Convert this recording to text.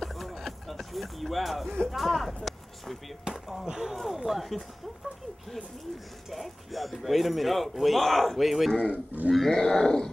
I'll sweep you out. Stop. Sweep you? Oh. No. Don't fucking kick me, you dick. Wait a minute. Go. Wait. Wait, wait.